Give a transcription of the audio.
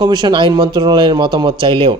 Commission আইন মন্ত্রণালয়ের মতামত চাইলেও।